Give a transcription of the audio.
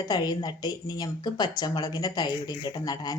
തൈ നട്ട് ഇനി നമുക്ക് പച്ചമുളകിന്റെ തൈ കൂടി ഉണ്ട് കേട്ടോ നടാൻ.